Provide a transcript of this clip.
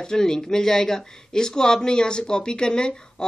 Referral link मिल जाएगा। इसको आपने यहाँ से कॉपी करना है।